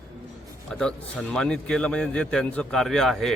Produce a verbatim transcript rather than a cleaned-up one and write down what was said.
आता सन्मानित केलं म्हणजे जे त्यांचं कार्य आहे.